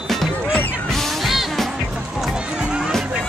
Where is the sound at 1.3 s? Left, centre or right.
Centre.